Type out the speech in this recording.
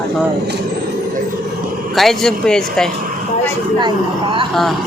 होय. काहीच पेज काय? हां.